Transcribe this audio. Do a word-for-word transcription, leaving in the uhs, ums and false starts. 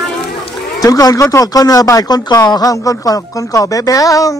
Chúng con có thuộc con bài con cò không? Con cò, con cò bé bé không?